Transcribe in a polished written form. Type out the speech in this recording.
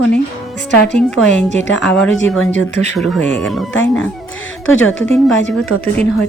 Starting point যেটা, আবারও জীবন যুদ্ধ শুরু হয়ে গেল, তাই না? তো যতদিন বাঁচবো ততদিন হয়তো।